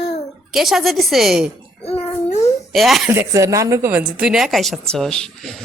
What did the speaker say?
কে সাজা দিছে? দেখছো নানু কমেন্ট, তুই না একাই সাজছস।